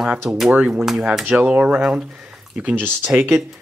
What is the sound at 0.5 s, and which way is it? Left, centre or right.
Speech, right.